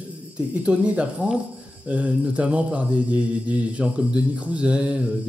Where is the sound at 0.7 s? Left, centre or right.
Right.